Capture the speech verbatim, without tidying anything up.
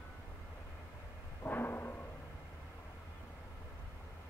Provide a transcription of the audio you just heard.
(no speech)